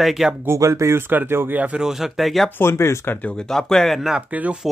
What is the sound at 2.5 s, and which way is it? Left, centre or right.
Speech, left.